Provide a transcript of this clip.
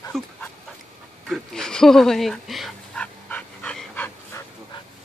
Good boy.